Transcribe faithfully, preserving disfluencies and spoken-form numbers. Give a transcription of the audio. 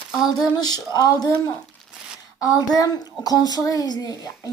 Aldığımız aldığım aldığım konsolu izle.